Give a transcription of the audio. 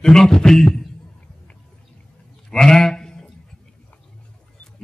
De notre pays. Voilà.